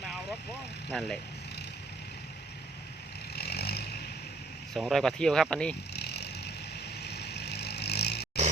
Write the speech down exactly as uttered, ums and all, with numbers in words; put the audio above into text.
มาเอารถบ่ นั่นแหละ สองร้อยกว่าเที่ยวครับอันนี้